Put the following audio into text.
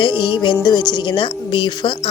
ഈ വെന്ത് വെച്ചിരിക്കുന്ന ബീഫ്.